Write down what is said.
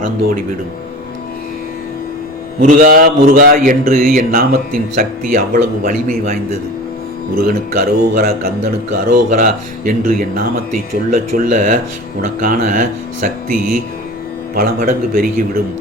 பறந்தோடிவிடும். முருகா முருகா என்று என் நாமத்தின் சக்தி அவ்வளவு வலிமை வாய்ந்தது. முருகனுக்கு அரோகரா, கந்தனுக்கு அரோகரா என்று என் நாமத்தை சொல்ல சொல்ல உனக்கான சக்தி பல மடங்கு பெருகிவிடும்.